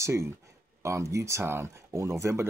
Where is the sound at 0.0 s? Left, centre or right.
Right.